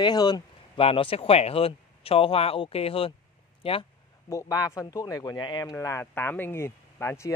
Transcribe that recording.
Dễ hơn và nó sẽ khỏe hơn, cho hoa ok hơn nhá. Bộ 3 phân thuốc này của nhà em là 80.000, bán chia.